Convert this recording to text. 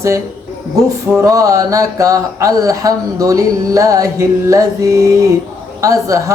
গুফরানাকা আলহামদুলিল্লাহিল্লাযী।